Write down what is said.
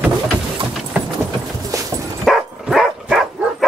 (no speech)